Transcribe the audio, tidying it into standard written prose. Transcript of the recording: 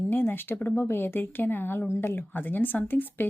എന്നെ നഷ്ടപ്പെടുമ്പോൾ വേദനിക്കാൻ ആളുണ്ടല്ലോ, അത് ഞാൻ സംതിങ്.